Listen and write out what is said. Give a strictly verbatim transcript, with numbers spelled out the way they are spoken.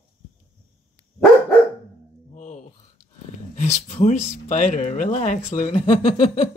Whoa. This poor spider. Relax, Luna.